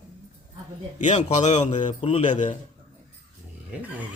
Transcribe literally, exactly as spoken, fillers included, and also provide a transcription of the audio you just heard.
ఏం కొదవే ఉంది, పుల్లు లేదే.